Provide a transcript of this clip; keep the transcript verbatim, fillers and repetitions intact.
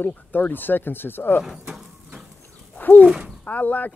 thirty seconds is up. Whew, I like